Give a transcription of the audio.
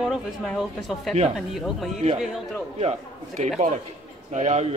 Voorhoofd is mijn hoofd best wel vettig en hier ook, maar hier is weer heel droog. Ja, een theebalk. Nou ja, u